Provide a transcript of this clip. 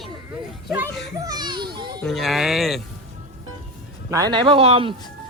นี่ไง ไหนไหนพ่อหอม